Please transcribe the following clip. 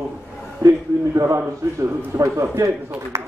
Pięknymi brawami, oczywiście, proszę Państwa, piękne są.